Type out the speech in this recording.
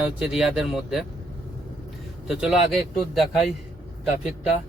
হচ্ছে রিয়াদের মধ্যে। তো চলো আগে একটু দেখাই ট্রাফিকটা।